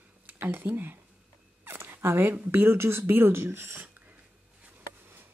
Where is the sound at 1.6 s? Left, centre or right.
Right.